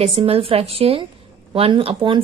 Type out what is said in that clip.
Decimal fraction 1 upon.